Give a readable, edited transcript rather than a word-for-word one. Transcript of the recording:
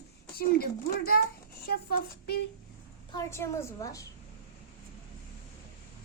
Şimdi burada şeffaf bir parçamız var.